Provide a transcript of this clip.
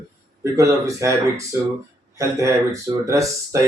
Because of his habits, health habits, dress style.